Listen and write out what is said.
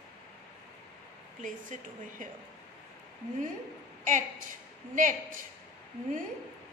Place it over here. N, et, net. N.